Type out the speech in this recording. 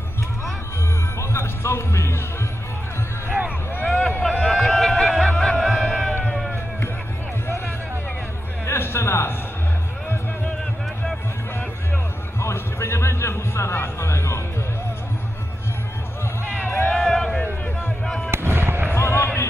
Pokaż, co umisz. Jeszcze raz. O, z ciebie nie będzie husara, kolego. Co robi?